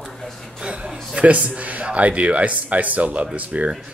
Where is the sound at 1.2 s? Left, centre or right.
Right.